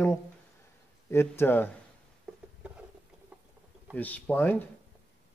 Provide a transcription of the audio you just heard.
It is splined.